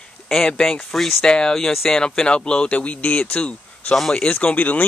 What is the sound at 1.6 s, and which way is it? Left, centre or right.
Speech, centre.